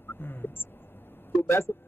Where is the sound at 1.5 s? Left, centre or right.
Left.